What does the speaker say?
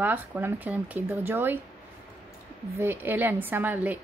כולם מכירים קינדר ג'וי, ואלה אני שמה.